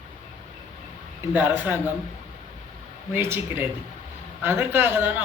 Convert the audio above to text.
இந்த அரசாங்கம் முயற்சிக்கிறது. அதற்காக தான்.